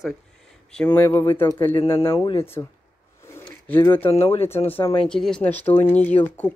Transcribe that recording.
В общем, мы его вытолкали на улицу. Живет он на улице, но самое интересное, что он не ел.